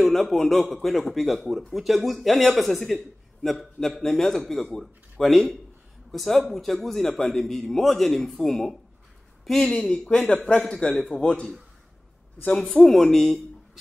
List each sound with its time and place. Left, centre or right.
0.0 s a man's voice: centre
12.4 s a man's voice: centre